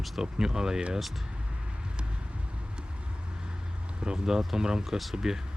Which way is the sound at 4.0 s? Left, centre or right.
Right.